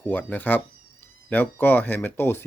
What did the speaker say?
ขวดนะครับ แล้วก็แฮเมโต้